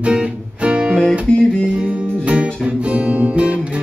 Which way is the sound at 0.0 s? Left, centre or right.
Right.